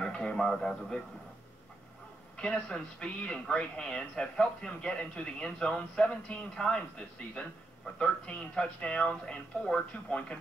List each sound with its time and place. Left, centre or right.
0.0 s a man's voice: centre
2.3 s speech: centre